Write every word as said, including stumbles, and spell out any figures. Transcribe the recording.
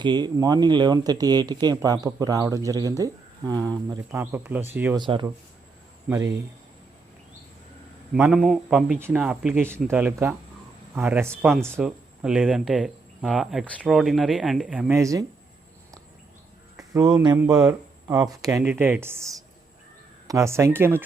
Morning eleven thirty ఎయిట్కి popup రావడం జరిగింది. ఆ, మరి పాపప్లో సిఇఓ సారు మరి మనము పంపించిన అప్లికేషన్ తాలూకా ఆ రెస్పాన్స్ లేదంటే ఆ extraordinary and amazing true number of candidates, ఆ సంఖ్యను.